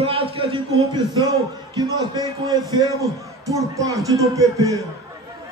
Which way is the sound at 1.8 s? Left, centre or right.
Centre.